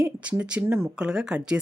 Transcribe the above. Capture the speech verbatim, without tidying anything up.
చిన్న చిన్న ముక్కలుగా కట్ చేసి.